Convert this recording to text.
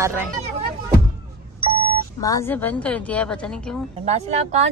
रहे हैं। माँ से बंद कर दिया है, पता नहीं क्यों। बासिल आप कहाँ?